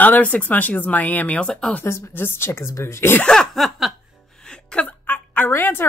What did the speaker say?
Other 6 months she was Miami. I was like, oh, this chick is bougie. Because I ran to